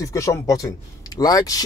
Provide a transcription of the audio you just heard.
Notification button, like, share.